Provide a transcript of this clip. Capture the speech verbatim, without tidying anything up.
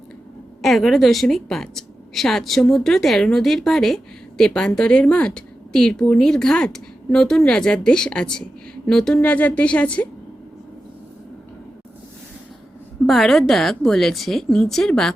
এগারো দশমিক পাঁচ। সাত সমুদ্র তেরো নদীর পারে তেপান্তরের মাঠ, তীরপূর্ণির ঘাট, নতুন রাজার দেশ আছে। নতুন রাজার দেশ আছে। বারো দাগ বলেছে নিচের বাক্য।